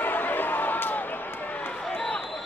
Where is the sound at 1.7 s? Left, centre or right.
Left.